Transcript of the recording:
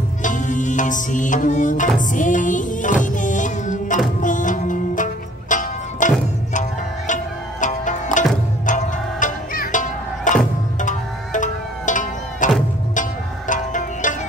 石の青年団。